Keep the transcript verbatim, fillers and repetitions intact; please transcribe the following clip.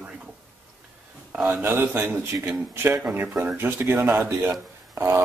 Wrinkle. Uh, another thing that you can check on your printer just to get an idea uh,